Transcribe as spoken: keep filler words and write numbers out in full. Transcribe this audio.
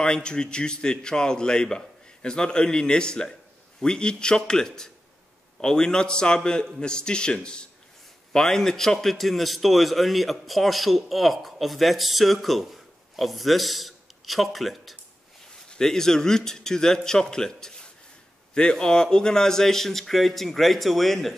Trying to reduce their child labor. And it's not only Nestle. We eat chocolate. Are we not cyberneticians? Buying the chocolate in the store is only a partial arc of that circle of this chocolate. There is a route to that chocolate. There are organizations creating great awareness.